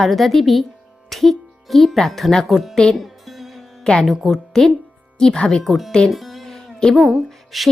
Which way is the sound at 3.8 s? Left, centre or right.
Left.